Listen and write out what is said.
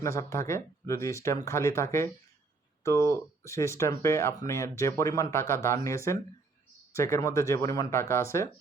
Signature থাকে, যদি stamp খালি থাকে তো সেই স্ট্যাম্পে আপনি যে পরিমাণ টাকা ধার নিয়েছেন, চেকের মধ্যে যে পরিমাণ টাকা আছে।